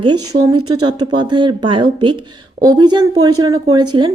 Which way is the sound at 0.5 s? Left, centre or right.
Right.